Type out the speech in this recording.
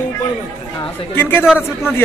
किनके द्वारा सूचना दिया?